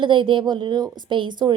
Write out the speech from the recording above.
ഇതേപോലൊരു space.